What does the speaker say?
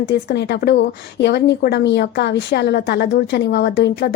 తీసుకునేటప్పుడు ఎవరిని కూడా మీ యొక్క విషయాలలో తలదూర్చనివ్వవద్దు. ఇంట్లో.